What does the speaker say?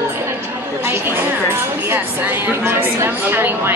I am. Yes, I am a Sonoma County.